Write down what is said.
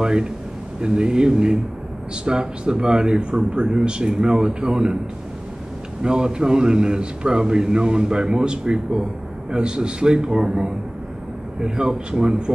Light in the evening stops the body from producing melatonin. Melatonin is probably known by most people as the sleep hormone. It helps one.